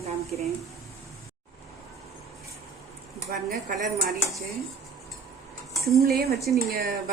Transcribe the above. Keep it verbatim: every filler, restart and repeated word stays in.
காமிக்கிறேன். பாருங்க, கலர் மாறிடுச்சு. சிம்லேயே வச்சு நீங்கள்.